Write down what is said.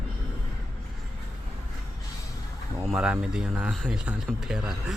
Mukhang marami din yung nangangailangan ng pera.